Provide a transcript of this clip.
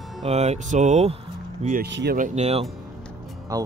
Alright, so we are here right now. Our